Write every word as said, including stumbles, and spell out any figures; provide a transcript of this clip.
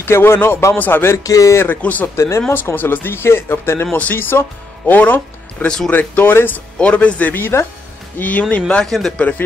Que bueno, vamos a ver qué recursos obtenemos. Como se los dije, obtenemos I S O, oro, resurrectores, orbes de vida y una imagen de perfil.